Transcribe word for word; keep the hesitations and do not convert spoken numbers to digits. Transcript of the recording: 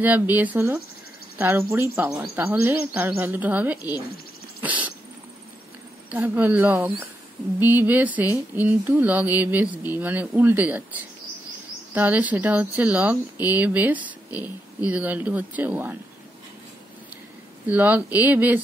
যা বেস হলো তার উপরেই পাওয়ার, তাহলে তার ভ্যালুটা হবে এম। তারপর log b base a into log a base b, মানে উল্টে যাচ্ছে, তাহলে সেটা হচ্ছে log a base a is equal to হচ্ছে one. Log a base.